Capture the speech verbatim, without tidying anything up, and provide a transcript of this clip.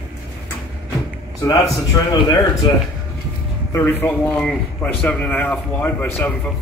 So that's the trailer there. It's a thirty foot long by seven and a half wide by seven foot.